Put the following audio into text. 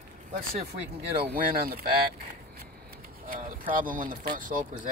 Let's see if we can get a win on the back. The problem when the front slope is